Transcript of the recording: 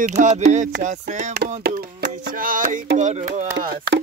ধারে চাষে বন্ধু মিছাই করো আস।